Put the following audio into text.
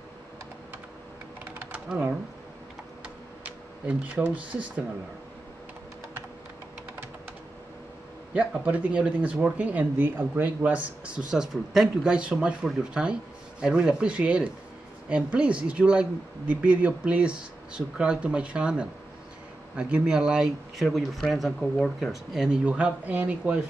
Alarm and show system alarm. Yeah, apparently everything is working and the upgrade was successful. Thank you guys so much for your time. I really appreciate it. And please, if you like the video, please subscribe to my channel. Give me a like, share with your friends and co-workers. And if you have any questions,